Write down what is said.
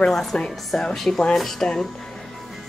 Last night, so she blanched and